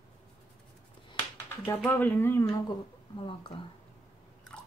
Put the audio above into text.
Добавлю, ну, немного молока.